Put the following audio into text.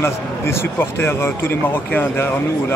On a des supporters, tous les Marocains derrière nous.